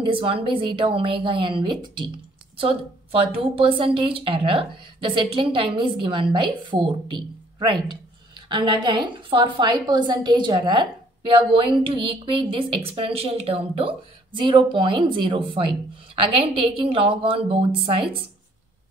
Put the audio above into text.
This 1 by zeta omega n with t. So for 2% error, the settling time is given by 4t, right? And again for 5% error, we are going to equate this exponential term to 0.05. Again taking log on both sides.